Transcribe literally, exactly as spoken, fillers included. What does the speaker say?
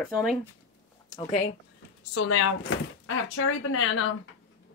Filming. Okay, so now I have cherry banana.